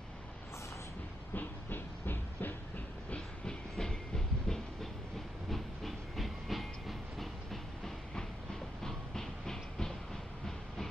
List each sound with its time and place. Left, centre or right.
1.3 s train: left
3.4 s train: centre